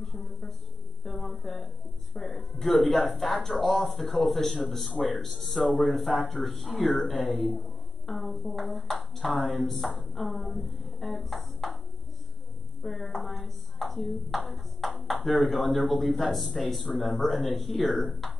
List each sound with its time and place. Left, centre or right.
0.0 s music: centre
1.0 s a sound: centre
2.1 s a woman's voice: centre
12.8 s speech: centre